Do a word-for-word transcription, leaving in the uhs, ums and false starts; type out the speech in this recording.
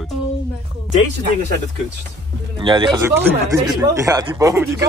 Oh mijn god. Deze dingen zijn het kutst. Ja, die gaan zo. Bomen, deze bomen. Ja, die bomen die.